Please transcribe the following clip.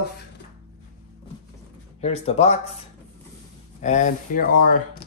Here's the box, and here are